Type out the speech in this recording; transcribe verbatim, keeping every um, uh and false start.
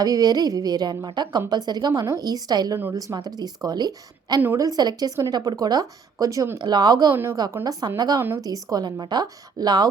అవి వేరే, ఇవి వేరే అనమాట. కంపల్సరీగా మనం ఈ స్టైల్లో నూడిల్స్ మాత్రం తీసుకోవాలి. And noodles select చేసుకునేటప్పుడు కూడా కొంచెం లావుగా ఉన్నవి కాకుండా సన్నగా ఉన్నవి తీసుకోవాలన్నమాట. లావు.